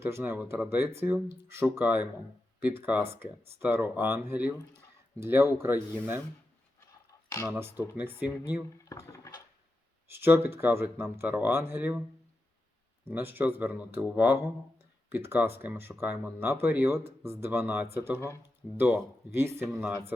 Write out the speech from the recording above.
Тижневу традицію шукаємо підказки з Таро ангелів для України на наступних 7 днів. Що підкажуть нам Таро ангелів? На що звернути увагу? Підказки ми шукаємо на період з 12 до 18.